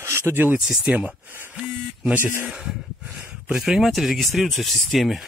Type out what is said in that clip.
Что делает система? Значит, предприниматель регистрируется в системе.